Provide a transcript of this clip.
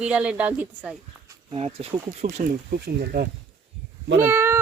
বিড়ালের ডাক দিতে চাই। আচ্ছা, খুব খুব খুব সুন্দর, খুব সুন্দর। হ্যাঁ, বলেন।